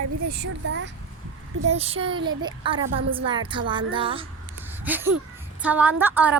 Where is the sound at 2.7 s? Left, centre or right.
Right.